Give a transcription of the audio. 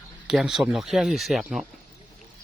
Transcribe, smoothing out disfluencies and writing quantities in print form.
แกงส้มดอกแคสิแซ่บเนาะ